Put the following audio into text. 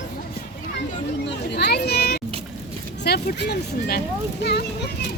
Anne. Sen fırtına mısın der.